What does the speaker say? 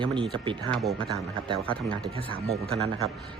มณีจะปิด5โมงก็ตามนะครับ แต่ว่าเขาทำงานถึงแค่3โมงเท่านั้นนะครับ